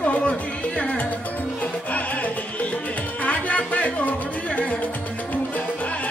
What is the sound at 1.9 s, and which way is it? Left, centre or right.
Music, left.